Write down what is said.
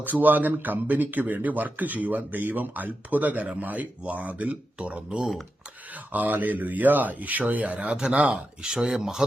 Wagen കമ്പനിക്ക് വേണ്ടി work ചെയ്യുവാൻ ദൈവം അത്ഭുതകരമായി വാതിൽ തുറന്നു. ഹല്ലേലൂയ. ഈശോയെ ആരാധന, ഈശോയെ മഹത്വം.